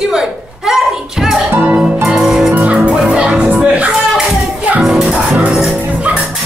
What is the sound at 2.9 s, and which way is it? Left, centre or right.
Music, centre.